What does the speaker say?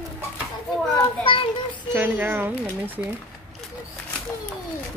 Turn it around, let me see.